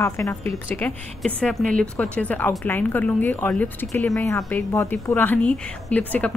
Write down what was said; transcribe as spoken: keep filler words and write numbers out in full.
Half and half की lipstick है, इससे अपने लिप्स को अच्छे से आउटलाइन कर लूँगी। और लिपस्टिक के लिए मैं यहाँ पे एक बहुत ही पुरानी लिपस्टिक अपने।